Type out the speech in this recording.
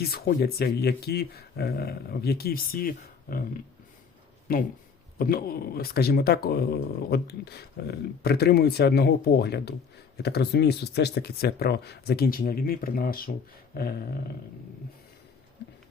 Сходяться, в якій всі, ну, скажімо так, притримуються одного погляду. Я так розумію, що все ж таки це про закінчення війни, про нашу.